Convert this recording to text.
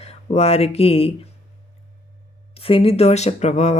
వారికి శని దోష ప్రభావం.